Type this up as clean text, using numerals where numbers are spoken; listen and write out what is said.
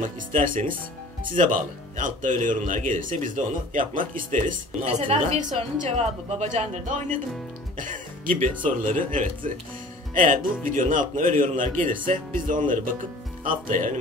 İsterseniz size bağlı. Altta öyle yorumlar gelirse biz de onu yapmak isteriz. Bunun altında Mesela bir sorunun cevabı Babacandır'da oynadım. Gibi soruları, evet. Eğer bu videonun altına öyle yorumlar gelirse biz de onları bakıp haftaya